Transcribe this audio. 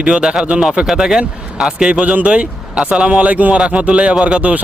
Video দেখার জন্য অপেক্ষা থাকেন। আজকে এই পর্যন্তই। আসসালামু আলাইকুম ওয়া রাহমাতুল্লাহি ওয়া বারাকাতুহু।